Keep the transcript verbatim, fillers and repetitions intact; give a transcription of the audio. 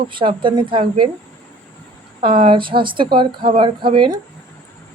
খুব সাবধানে থাকবেন আর স্বাস্থ্যকর খাবার খাবেন।